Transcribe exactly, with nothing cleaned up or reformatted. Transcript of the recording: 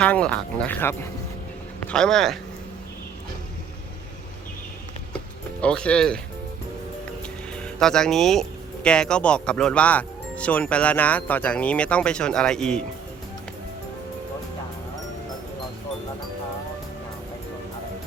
ข้างหลังนะครับ ถอยมา โอเค ต่อจากนี้แกก็บอกกับรถว่าชนไปแล้วนะ ต่อจากนี้ไม่ต้องไปชนอะไรอีก รถจ๋าตอนนี้เราชนแล้วนะคะอย่าไปชนอะไร